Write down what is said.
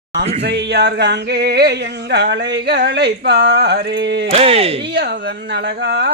செய்யார் அங்கே எங்கலைகளை பாரே. அதன் அழகா.